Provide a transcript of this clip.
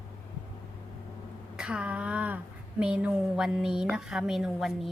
ค่ะ เมนูวันนี้นะคะ เมนูวันนี้